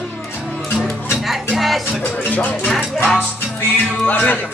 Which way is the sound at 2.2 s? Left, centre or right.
Left.